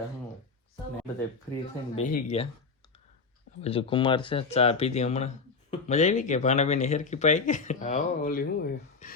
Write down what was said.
હું ને બધા ફ્રી થઈને બેસી ગયા. આ બાજુ કુમાર છે, ચા પીધી હમણાં. મજા આવી કે ભાનાબેન હેરકી પાઈ કે? હા, ઓલી હું.